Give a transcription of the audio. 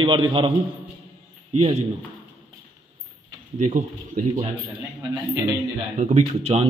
बार दिखा रहा हूँ, ये है जिन्नो, देखो कहीं को है कभी चांद।